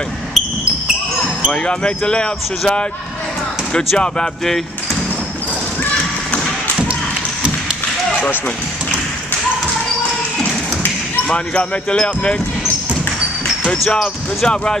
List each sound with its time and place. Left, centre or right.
1.5 s speech: centre
4.0 s speech: centre
11.2 s speech: left
13.9 s speech: centre